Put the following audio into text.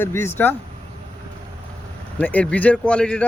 এর বীজটা, মানে এর বীজের কোয়ালিটিটা।